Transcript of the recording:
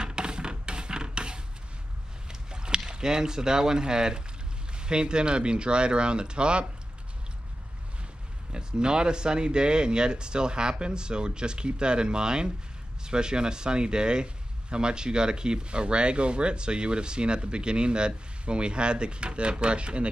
Again, so that one had paint thinner being dried around the top. It's not a sunny day, and yet it still happens, so just keep that in mind, especially on a sunny day, how much you got to keep a rag over it. So you would have seen at the beginning that when we had the brush in the